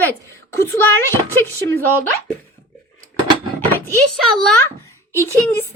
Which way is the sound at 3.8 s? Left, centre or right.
Centre.